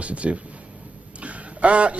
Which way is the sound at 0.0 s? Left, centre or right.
Right.